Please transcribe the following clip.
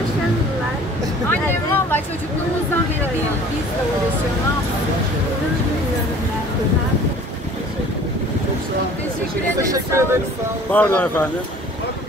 Başarılılar. Annem vallahi çocukluğumuzdan beri bizle uğraşıyor. Ne yapsın? Gurur duyuyorum ben de. Çok sağ olun. Teşekkür ederim. Teşekkür ederiz. Sağ olun. Pardon efendim.